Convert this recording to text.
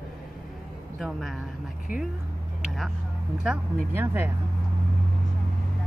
Dans ma cure. Voilà. Donc là, on est bien vert.